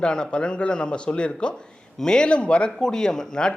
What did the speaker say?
உண்டான பலன்களை நம்ம சொல்லியிருக்கோம். மேலும் வரக்கூடிய